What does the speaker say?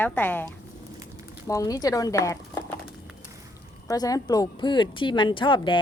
แล้วแต่ มองนี้จะโดนแดด เพราะฉะนั้นปลูกพืชที่มันชอบแด